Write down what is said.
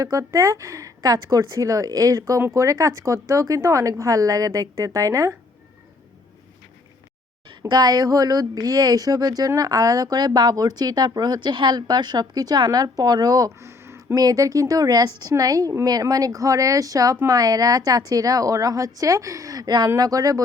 করতে কাজ করছিল। এরকম করে কাজ করতেও কিন্তু অনেক ভালো লাগে দেখতে, তাই না? গায়ে হলুদ, বিয়ে এসবের জন্য আলাদা করে বাবুর্চি, তারপর হচ্ছে হেল্পার সব কিছু আনার পরও মেয়েদের কিন্তু রেস্ট নাই। মানে ঘরের সব মায়েরা, চাচিরা ওরা হচ্ছে রান্না করে।